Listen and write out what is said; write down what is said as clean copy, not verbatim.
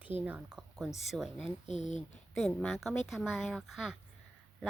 ที่นอนของคนสวยนั่นเอง ตื่นมาก็ไม่ทำอะไรหรอกค่ะ